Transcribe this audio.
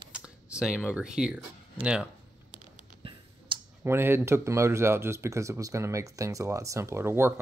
Same over here. Now, went ahead and took the motors out just because it was going to make things a lot simpler to work